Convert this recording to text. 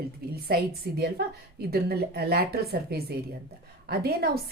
ಹೇಳ್ತೀವಿ. ಇಲ್ಲಿ ಸೈಡ್ಸ್ ಇದೆಯಲ್ವಾ, ಇದ್ರನ್ನ lateral surface area ಅಂತ. ಅದೇ ನಾವು.